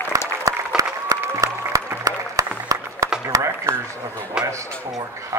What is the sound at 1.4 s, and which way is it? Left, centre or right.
Applause, right.